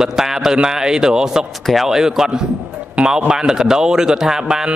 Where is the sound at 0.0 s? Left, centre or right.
Centre.